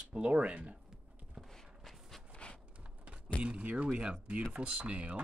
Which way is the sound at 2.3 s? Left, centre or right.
Left.